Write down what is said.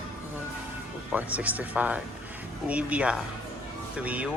2.65. Nivea, 3.